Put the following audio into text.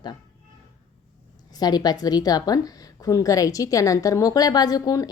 5.5वर इथं आपण खून करायची. त्यानंतर मोकळ्या बाजूकून.